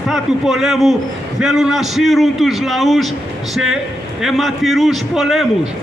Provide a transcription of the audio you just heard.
Του πολέμου θέλουν να σύρουν τους λαούς σε αιματηρούς πολέμους.